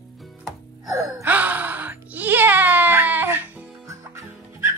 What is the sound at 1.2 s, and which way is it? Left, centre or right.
Music, centre.